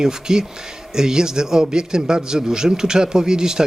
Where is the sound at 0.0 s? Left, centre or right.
Right.